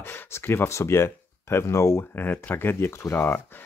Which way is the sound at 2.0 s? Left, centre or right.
Left.